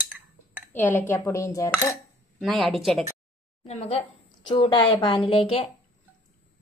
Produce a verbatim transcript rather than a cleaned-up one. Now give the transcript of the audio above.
ഏലക്കാപ്പൊടിയും ചേർത്ത് നന്നായി അടിച്ചെടുക്കാം. നമുക്ക് ചൂടായ പാനിലേക്ക്.